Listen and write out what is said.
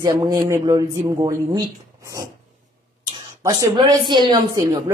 M renmen Blondedy, m gon limit. Paske Blondedy se lyon, m se lyon.